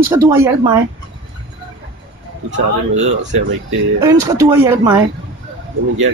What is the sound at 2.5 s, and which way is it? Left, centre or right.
Speech, right.